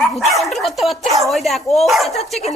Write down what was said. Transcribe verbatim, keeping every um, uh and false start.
ভূত কন্ট্রোল করতে পারছে না। ওই দেখ, ও চেঁচাচ্ছে কিন্তু।